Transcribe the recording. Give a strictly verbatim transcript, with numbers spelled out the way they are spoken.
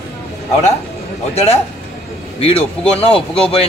అవునా? అవుతాడా? వీడు ఒప్పుకున్నా ఒప్పుకోపోయినా.